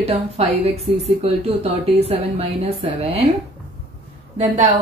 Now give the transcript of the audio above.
Term 5x is equal to 37 minus 7. ഇതെന്താവും?